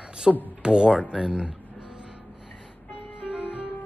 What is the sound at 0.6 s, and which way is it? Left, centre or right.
Speech, right.